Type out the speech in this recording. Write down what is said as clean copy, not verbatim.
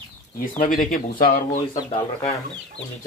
इसमें भी देखिए भूसा और वो ये सब डाल रखा है हमने, वो नीचे।